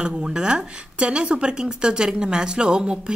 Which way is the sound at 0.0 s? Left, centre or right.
Right.